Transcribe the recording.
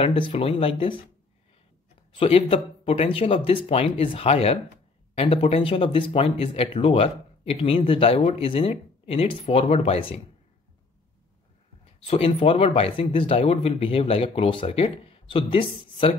Current is flowing like this. So if the potential of this point is higher and the potential of this point is at lower, it means the diode is in its forward biasing. So in forward biasing, this diode will behave like a closed circuit. So this